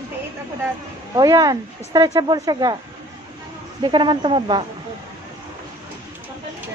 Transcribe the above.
28 ako dati. O yan, stretchable siya ga. Hindi ka naman tumaba.